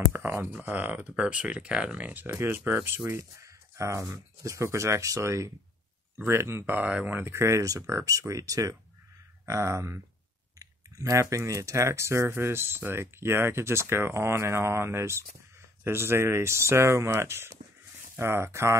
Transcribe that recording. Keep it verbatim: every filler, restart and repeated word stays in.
On uh, the Burp Suite Academy. So here's Burp Suite. Um, this book was actually written by one of the creators of Burp Suite too. Um, mapping the attack surface, like, yeah, I could just go on and on. There's there's literally so much uh, content.